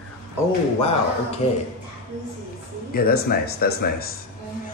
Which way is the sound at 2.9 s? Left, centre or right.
Left.